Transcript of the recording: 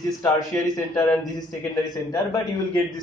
This is tertiary center and this is secondary center, but you will get this.